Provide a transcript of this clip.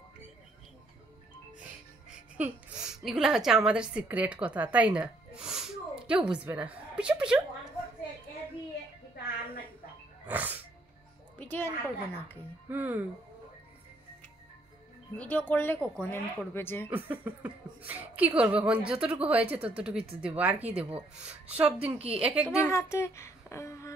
এগুলা হচ্ছে আমাদের সিক্রেট কথা, তাই না? কেউ বুঝবে না। পিছু পিছু। ভিডিও এন্ড করবে নাকি? হুম। ভিডিও করলে কখন এন্ড করবে যে? কি করবো এখন, যতটুকু হয়েছে ততটুকুই তো দেবো, আর কি দেবো? সব দিন কি এক একদিন হাতে।